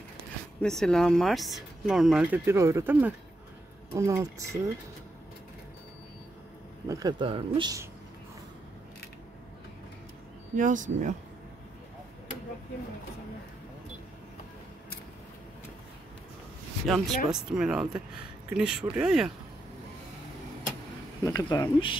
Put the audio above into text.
Mesela Mars normalde 1 euro değil mi? 16 ne kadarmış? Yazmıyor. Yanlış bastım herhalde. Güneş vuruyor ya. Ne kadarmış?